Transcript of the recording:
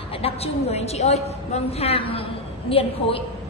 đặc trưng rồi anh chị ơi. Vâng, hàng liền khối.